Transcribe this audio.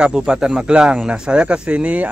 Kabupaten Magelang. Nah, saya ke sini